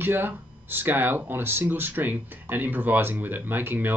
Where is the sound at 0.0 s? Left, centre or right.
Right.